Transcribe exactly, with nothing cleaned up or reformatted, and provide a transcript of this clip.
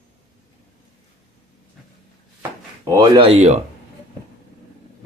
Olha aí, ó.